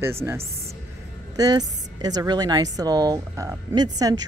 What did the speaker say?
Business. This is a really nice little mid-century.